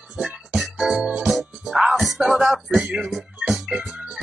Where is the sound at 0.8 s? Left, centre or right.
Centre.